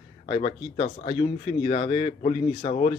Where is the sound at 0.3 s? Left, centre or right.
Left.